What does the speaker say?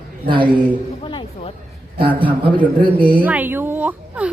ใน ก็ไหลสด การทำภาพยนตร์เรื่องนี้ ไหลอยู่